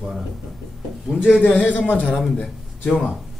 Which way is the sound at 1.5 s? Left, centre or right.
Left.